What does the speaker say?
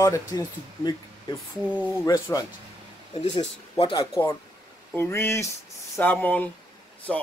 All the things to make a full restaurant. And this is what I call Ori's salmon sauce.